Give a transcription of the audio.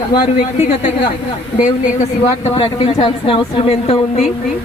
వారు వ్యక్తిగతంగా దేవుని యొక్క సువార్త ప్రకటించాల్సిన అవసరం ఎంతో ఉంది.